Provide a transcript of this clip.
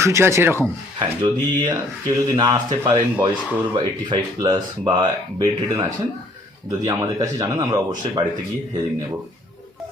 সূচি আছে এরকম? হ্যাঁ, যদি কেউ যদি না আসতে পারেন, বয়স্ক বা 85+ বা বেড রিডেন আছেন, যদি আমাদের কাছে জানান, আমরা অবশ্যই বাড়িতে গিয়ে হিয়ারিং নেব।